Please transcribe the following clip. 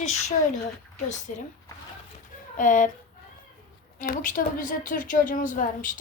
Şöyle göstereyim. Bu kitabı bize Türkçe hocamız vermişti.